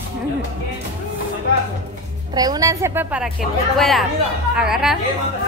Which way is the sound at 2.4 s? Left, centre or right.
Centre.